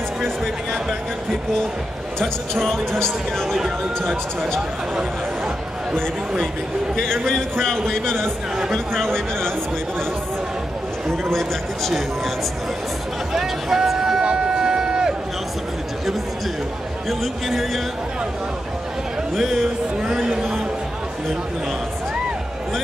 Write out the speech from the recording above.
Chris waving at back at people. Touch the trolley, touch the galley, galley, touch, touch, galley. Waving, waving. Okay, everybody in the crowd, wave at us now. Everybody in the crowd, wave at us, wave at us. We're gonna wave back at you. Yeah, it's nice. Put your hands up. That was something to do. It was to do. Did Luke get here yet? Luke, where are you, Luke? Luke, you're lost.